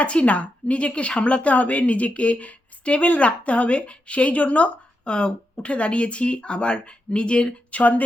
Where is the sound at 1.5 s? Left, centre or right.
Left.